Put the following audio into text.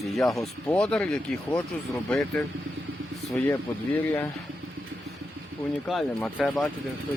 Я господар, який хочу зробити своє подвір'я унікальним. А це, бачите, хтось.